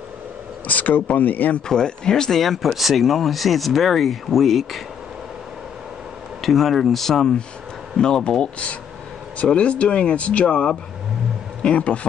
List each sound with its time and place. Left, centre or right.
0.7 s speech: left
1.7 s speech: centre
6.4 s speech: centre; by 12.1 s left